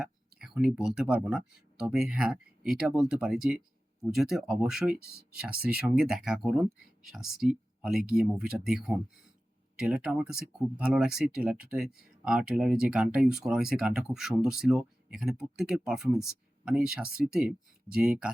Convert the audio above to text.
এখনই বলতে পারবো না। তবে হ্যাঁ, এটা বলতে পারি যে পুজোতে অবশ্যই শাস্ত্রীর সঙ্গে দেখা করুন, শাস্ত্রী হলে গিয়ে মুভিটা দেখুন। ট্রেলারটা আমার কাছে খুব ভালো লাগছে। ট্রেলারে যে গানটা ইউজ করা হয়েছে, গানটা খুব সুন্দর ছিল। এখানে প্রত্যেকের পারফরমেন্স, মানে শাস্ত্রীতে যে কাজ।